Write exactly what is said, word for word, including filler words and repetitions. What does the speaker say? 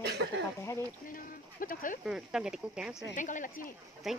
Cô có cái hay đi. Ừ, trong nhà thì cô kéo. Tránh có lên là chi. Tránh.